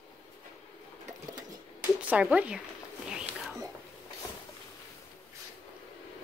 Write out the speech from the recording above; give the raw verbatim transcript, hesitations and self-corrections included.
Oops, sorry, bud. Here. There you go.